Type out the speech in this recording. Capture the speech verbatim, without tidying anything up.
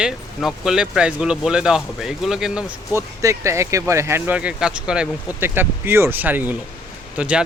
Knock করলে প্রাইসগুলো বলে দেওয়া হবে। এগুলো কিন্তু প্রত্যেকটা একেবারে হ্যান্ডওয়ার্কের কাজ করা এবং প্রত্যেকটা পিওর শাড়িগুলো। তো যার।